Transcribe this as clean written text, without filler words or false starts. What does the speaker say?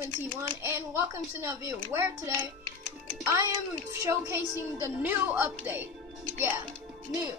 21, and welcome to another video where today I am showcasing the new update. Yeah, new.